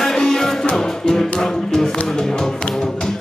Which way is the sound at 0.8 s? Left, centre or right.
Centre.